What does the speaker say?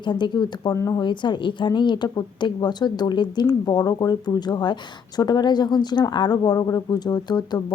এখান থেকে উৎপন্ন হয়েছে। আর এখানেই এটা প্রত্যেক বছর দোলের দিন বড় করে পুজো হয়। ছোটোবেলায় যখন ছিলাম আরও বড় করে পুজো হতো। তো।